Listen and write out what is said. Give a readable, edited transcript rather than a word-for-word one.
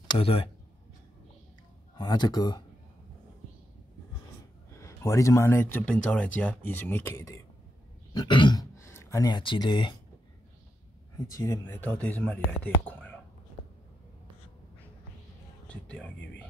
对不对？啊，这个，我你这摆按呢这边走来遮，伊想欲揢著。啊，你若这个，你这个毋知到底啥物伫内底看哦，这条入去。